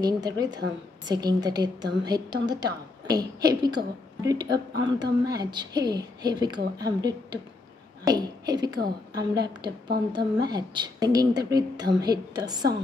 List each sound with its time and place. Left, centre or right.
0.0 s a woman's voice: centre